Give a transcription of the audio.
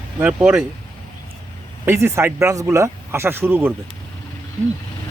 পরে এই যে সাইড ব্রাঞ্চগুলো আসা শুরু করবে।